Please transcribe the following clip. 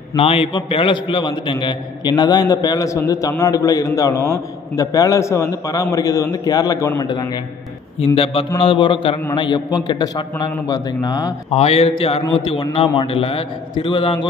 நான் இப்போ பேலஸ்குள்ளே வந்துட்டேங்க. என்னதான் இந்த பேலஸ் வந்து தமிழ்நாடுக்குள்ளே இருந்தாலும் இந்த பேலஸை வந்து பராமரிக்கிறது வந்து கேரளா கவர்மெண்ட்டு தாங்க. இந்த பத்மநாபபுரம் அரண்மனை எப்போ கெட்ட ஸ்டார்ட் பண்ணாங்கன்னு பார்த்தீங்கன்னா 1601ஆம் ஆண்டில் திருவிதாங்கூர்.